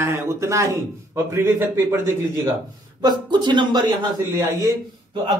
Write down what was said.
है उतना ही। और previous year paper देख लीजिएगा, बस कुछ नंबर यहां से ले आइए तो।